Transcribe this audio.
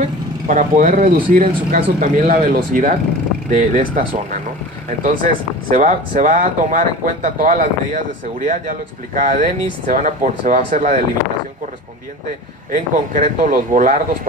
Para poder reducir en su caso también la velocidad de esta zona, ¿no? Entonces se va a tomar en cuenta todas las medidas de seguridad, ya lo explicaba Denis, se va a hacer la delimitación correspondiente en concreto, los bolardos.